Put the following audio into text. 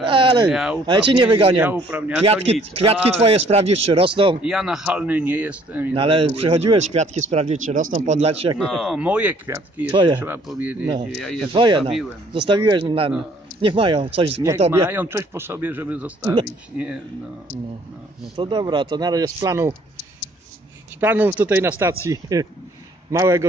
Ale ci nie wyganiam. Kwiatki twoje sprawdzić, czy rosną. Ja nachalny nie jestem. No ale przychodziłeś kwiatki sprawdzić, czy rosną, podlać jak. No, moje kwiatki jeszcze twoje. Trzeba powiedzieć. No, ja je twoje, zostawiłem. No. Zostawiłeś na, no. Niech mają coś po tobie. Niech mają coś po sobie, żeby zostawić. Nie, no. No to dobra, to na razie z planów tutaj na stacji małego.